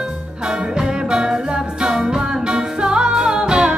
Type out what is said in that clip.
Have you ever loved someone so much?